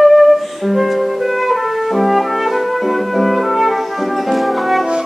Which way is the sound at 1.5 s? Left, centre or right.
Centre.